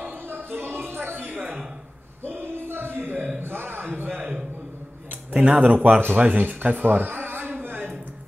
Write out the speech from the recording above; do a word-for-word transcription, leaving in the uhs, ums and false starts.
Todo mundo tá aqui, velho. Todo mundo tá aqui, velho. Caralho, velho. Tem nada no quarto, vai, gente, cai fora. Caralho, velho.